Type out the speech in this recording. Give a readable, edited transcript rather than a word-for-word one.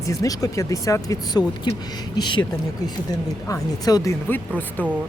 Зі знижкою 50%. І ще там якийсь один вид. А, ні, це один вид, просто.